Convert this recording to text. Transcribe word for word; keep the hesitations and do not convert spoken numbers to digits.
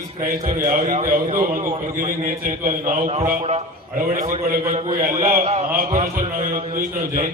ಕ್ರೈಸ್ತರು ಯಾವ ರೀತಿ ಅವ್ರದ್ದು ಒಂದು ಫರ್ಗಿವಿಂಗ್ ನೇಚರ್ ಇತ್ತು, ಅದು ನಾವು ಕೂಡ ಅಳವಡಿಸಿಕೊಳ್ಳಬೇಕು. ಎಲ್ಲ ಮಹಾಪುರುಷರು ನಾವು ಇವತ್ತು ದಿವಸ ನಾವು ಜಯಂತಿ.